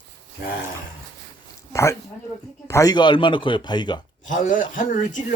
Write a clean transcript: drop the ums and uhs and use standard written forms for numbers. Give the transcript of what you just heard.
자, 바위가 얼마나 커요, 바위가? 바위가 하늘을 찔러.